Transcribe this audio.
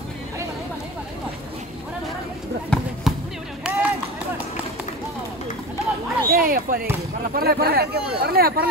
ಏ ಅಪ್ಪ, ಪರ್ಲ ಪರ್ಲೆ ಪರ್ಲೆ ಪರ್ಲೆ.